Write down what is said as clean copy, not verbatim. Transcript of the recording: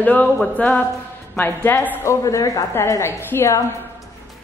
Hello, what's up? My desk over there, got that at IKEA.